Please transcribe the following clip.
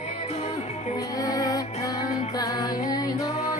反対。